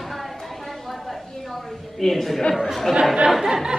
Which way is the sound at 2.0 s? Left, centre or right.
Centre.